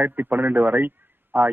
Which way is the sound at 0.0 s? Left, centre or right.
Right.